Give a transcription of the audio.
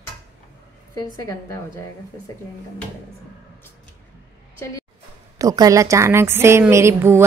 फिर से गंदा हो जाएगा, फिर से क्लीन करना पड़ेगा इसको। चलिए। तो कल अचानक से मेरी बुआ।